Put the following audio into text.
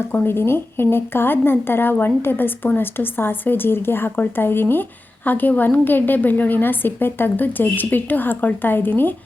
ಹಾಕ್ಕೊಂಡಿದ್ದೀನಿ. ಎಣ್ಣೆ ಕಾದ ನಂತರ 1 ಟೇಬಲ್ ಸ್ಪೂನಷ್ಟು ಸಾಸಿವೆ ಜೀರಿಗೆ ಹಾಕ್ಕೊಳ್ತಾ ಇದ್ದೀನಿ. ಹಾಗೆ 1 ಗೆಡ್ಡೆ ಬೆಳ್ಳುಳ್ಳಿನ ಸಿಪ್ಪೆ ತೆಗೆದು ಜಜ್ಜಿಬಿಟ್ಟು ಹಾಕ್ಕೊಳ್ತಾ ಇದ್ದೀನಿ.